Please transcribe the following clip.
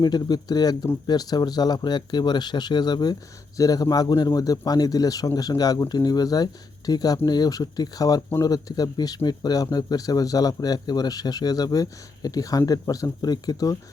মিনিটের ভিতরে একদম পেটসাবের জ্বালা পুরো একেবারে শেষ হয়ে যাবে। যেরকম আগুনের মধ্যে পানি দিলে সঙ্গে সঙ্গে আগুনটি নিভে যায়, ঠিক আপনি এই ওষুধটি খাওয়ার 15 থেকে 20 মিনিট পরে আপনার পেটসাবের জ্বালা পুরো একেবারে শেষ হয়ে যাবে। এটি 100% পরীক্ষিত।